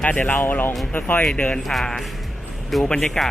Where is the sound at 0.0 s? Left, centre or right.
Left.